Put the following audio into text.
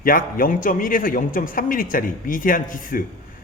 약 0.1에서 0.3mm짜리 미세한 기스.